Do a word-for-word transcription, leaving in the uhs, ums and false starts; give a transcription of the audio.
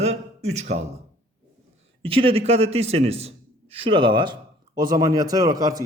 üç kaldı. iki de dikkat ettiyseniz şurada var. O zaman yatay olarak artık